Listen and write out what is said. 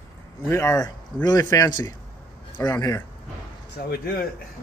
We are really fancy around here. That's how we do it.